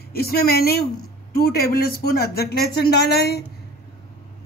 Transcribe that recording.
इसमें मैंने 2 टेबलस्पून अदरक लहसुन डाला है।